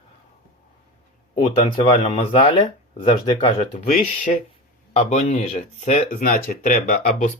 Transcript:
У танцювальному залі завжди кажуть вище або ніже. Це значить, треба або